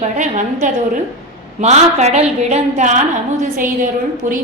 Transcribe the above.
வந்ததொரு மா கடல் விடந்தான் அமுது செய்தருள் புரி.